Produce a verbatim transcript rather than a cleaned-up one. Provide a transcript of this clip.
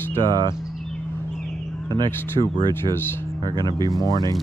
Uh, the next two bridges are gonna be morning.